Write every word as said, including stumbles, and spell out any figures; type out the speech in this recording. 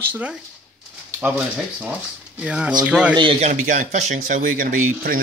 Today? I've learned heaps, nice. Yeah, no, it's great. Well, You and me are going to be going fishing, so we're going to be putting